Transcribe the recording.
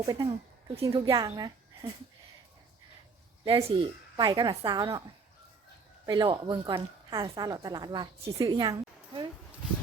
เป็นทั้งทุกสิ่งทุกอย่างนะ แล้วสิไปกับน้าสาวเนาะ ไปเลาะเบิ่งก่อน พาน้าสาวเลาะตลาดว่าสิซื้อหยัง